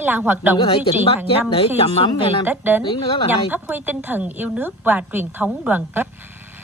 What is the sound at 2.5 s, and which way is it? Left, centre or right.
A woman's voice, right.